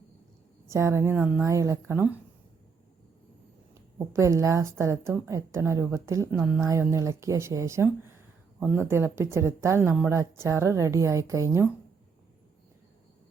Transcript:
അച്ചാറിനി നന്നായി ഇളക്കണം. ഉപ്പ് എല്ലാ സ്ഥലത്തും എത്തണ രൂപത്തിൽ നന്നായി ഒന്ന് ഇളക്കിയ ശേഷം ഒന്ന് തിളപ്പിച്ചെടുത്താൽ നമ്മുടെ അച്ചാർ റെഡിയായി കഴിഞ്ഞു.